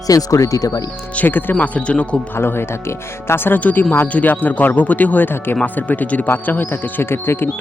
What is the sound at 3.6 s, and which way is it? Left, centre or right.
Speech, left.